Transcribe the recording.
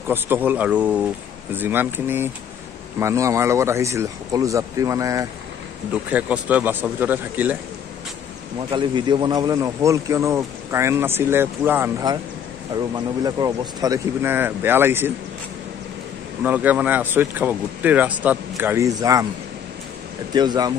কষ্ট হ'ল আৰু যিমানখিনি মানুহ আমাৰ লগত আহিছিল, সকলো যাত্ৰী মানে দুখে কষ্টই বাছৰ ভিতৰতে থাকিলে। মই কালি ভিডিঅ' বনাবলৈ নহ'ল, কিয়নো কাৰেণ্ট নাছিলে, পূৰা আন্ধাৰ আৰু মানুহবিলাকৰ অৱস্থা দেখি পিনে বেয়া লাগিছিল। আপোনালোকে মানে আচৰিত খাব, গোটেই ৰাস্তাত গাড়ী জাম, এতিয়াও জাম।